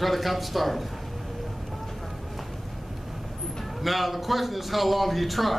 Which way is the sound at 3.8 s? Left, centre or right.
Centre.